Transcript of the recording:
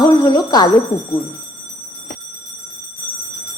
রাহুল হলো কালো কুকুর।